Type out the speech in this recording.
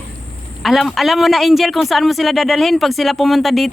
Alam mo na, Angel, kung saan mo sila dadalhin pag sila pumunta dito.